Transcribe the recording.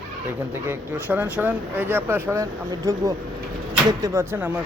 এখান থেকে একটু সরেন সরেন, এই যে আপনারা সরেন, আমি ঢুকবো। দেখতে পাচ্ছেন আমার।